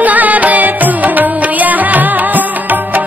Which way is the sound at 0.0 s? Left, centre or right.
Right.